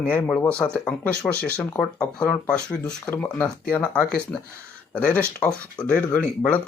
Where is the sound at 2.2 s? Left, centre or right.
Centre.